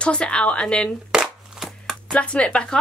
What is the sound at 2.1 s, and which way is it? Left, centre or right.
Speech, left.